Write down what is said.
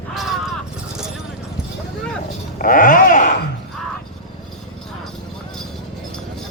ఆ!